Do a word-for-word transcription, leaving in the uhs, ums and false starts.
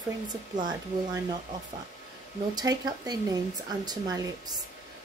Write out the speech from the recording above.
Offerings of blood will I not offer, nor take up their names unto my lips.